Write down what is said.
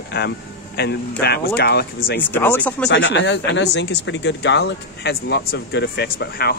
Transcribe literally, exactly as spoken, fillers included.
Um, and that with garlic, zinc. Is garlic zinc. So I know, I know, I know zinc is pretty good. Garlic has lots of good effects, but how